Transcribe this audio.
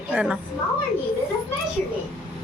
Ano? Smaller unit of measurement.